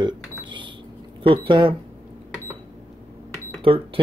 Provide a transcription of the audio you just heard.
Cook time, 13.